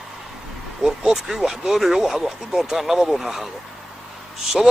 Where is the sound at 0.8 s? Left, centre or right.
Centre.